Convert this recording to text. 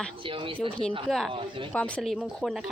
โยนหินเพื่อความสิริมงคลนะคะ